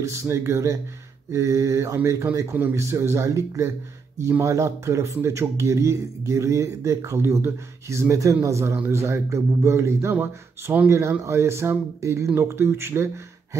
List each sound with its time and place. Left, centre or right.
0.0 s speech: right
10.2 s speech: right
10.9 s speech: right